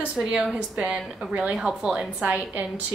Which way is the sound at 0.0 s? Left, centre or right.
Centre.